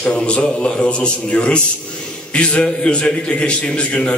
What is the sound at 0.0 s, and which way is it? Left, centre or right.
A man's voice, left.